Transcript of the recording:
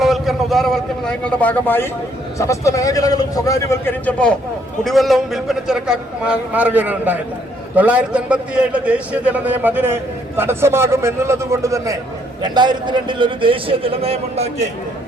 ഉദാരവൽക്കരണ നയങ്ങളുടെ ഭാഗമായി സമസ്ത മേഖലകളും സ്വകാര്യവൽക്കരിച്ചപ്പോ കുടിവെള്ളവും വിൽപ്പന ചരക്കായി മാറുകയാണ് ഉണ്ടായത്. 987 ദേശീയ ജലനയം അതിന് തടസ്സമാകും എന്നുള്ളത് കൊണ്ട് തന്നെ 2002 ഒരു ദേശീയ ജലനയം ഉണ്ടാക്കി.